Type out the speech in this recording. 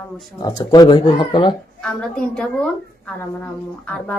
আচ্ছা, কয় ভাই বোন আপনারা? আমরা তিনটা বোন আর আমার আম্মু আর বাবা।